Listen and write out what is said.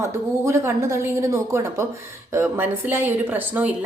അതുപോലെ കണ്ണു തള്ളി ഇങ്ങനെ നോക്കുവാണ്. അപ്പം മനസ്സിലായി ഒരു പ്രശ്നവും ഇല്ല.